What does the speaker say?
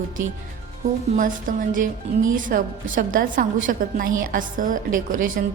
होती. खूप मस्त, म्हणजे मी शब्दात सांगू शकत नाही असं डेकोरेशन.